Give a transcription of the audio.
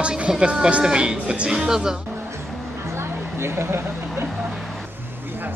こうしてもいい？こっち。どうぞ。